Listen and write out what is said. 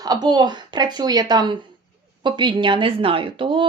Або працює там по півдня, не знаю. То